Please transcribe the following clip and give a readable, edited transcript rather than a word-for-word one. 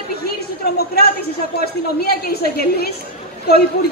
Επιχείρηση τρομοκράτησης από αστυνομία και εισαγγελείς, το Υπουργείο.